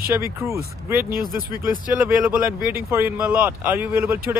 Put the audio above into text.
Chevy Cruze. Great news, this vehicle is still available and waiting for you in my lot. Are you available today?